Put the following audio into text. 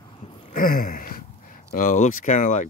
Looks kind of like